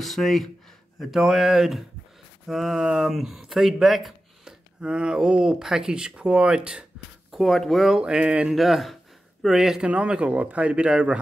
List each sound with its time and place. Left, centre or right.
0.0 s speech: centre
0.9 s speech: centre
4.5 s speech: right
7.3 s speech: centre
8.0 s speech: right
8.5 s speech: centre
9.8 s speech: right
10.3 s speech: right